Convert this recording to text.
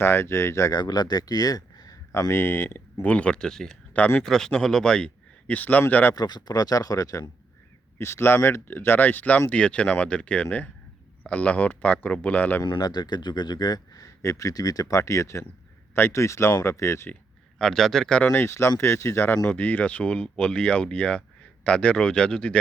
চায় যে এই জায়গাগুলা দেখিয়ে আমি ভুল করতেছি। তা আমি প্রশ্ন হলো ভাই, ইসলাম যারা প্রচার করেছেন, ইসলামের যারা ইসলাম দিয়েছেন আমাদেরকে এনে, আল্লাহর পাক রব্বুল আলামিন ওনাদেরকে যুগে যুগে এই পৃথিবীতে পাঠিয়েছেন, তাই তো ইসলাম আমরা পেয়েছি। আর যাদের কারণে ইসলাম পেয়েছি, যারা নবী, রাসূল, অলি, আউলিয়া, তাদের রোজা যদি